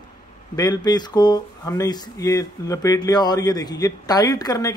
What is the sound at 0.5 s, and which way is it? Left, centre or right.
Speech, centre.